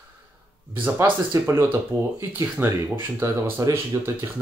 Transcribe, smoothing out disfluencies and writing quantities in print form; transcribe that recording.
Безопасности полета и технари. В общем-то, это в основном речь идет о технарях.